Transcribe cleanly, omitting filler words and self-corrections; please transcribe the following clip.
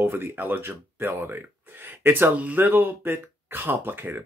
Over the eligibility. It's a little bit complicated.